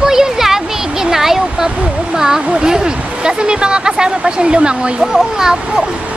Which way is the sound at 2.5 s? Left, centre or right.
Right.